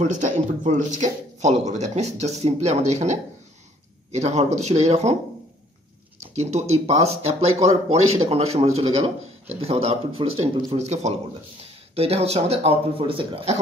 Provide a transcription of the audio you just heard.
ভোল্টেজটা ইনপুট ভোল্টেজকে ফলো করবে। That means just simply আমাদের এখানে এটা হওয়ার কথা ছিল এরকম, কিন্তু এই পালস অ্যাপ্লাই করার পরেই সেটা কন্ডাকশন মোডে চলে গেল। That means আমাদের আউটপুট ভোল্টেজটা ইনপুট ভোল্টেজকে ফলো করবে। তো এটা হচ্ছে আমাদের আউটপুট ভোল্টেজের গ্রাফ। এখন।